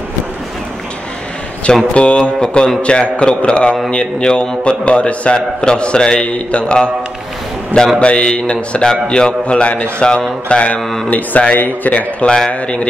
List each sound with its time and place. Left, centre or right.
2.0 s a man's voice: left
2.4 s a man's voice: centre
8.0 s a man's voice: left
11.1 s speech: left
11.5 s a man's voice: left
11.9 s a man's voice: left
12.4 s a man's voice: left